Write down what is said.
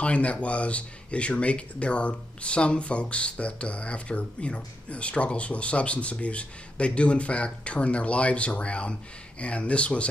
Behind that was is there are some folks that after struggles with substance abuse, they do in fact turn their lives around, and this was